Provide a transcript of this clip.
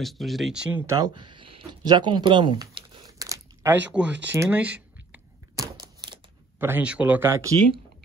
Tudo direitinho e tal. Já compramos as cortinas pra gente colocar aqui.